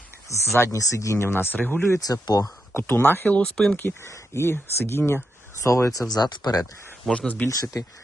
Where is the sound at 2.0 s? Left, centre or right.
Left.